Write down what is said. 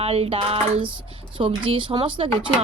ডাল, সবজি সমস্ত কিছু।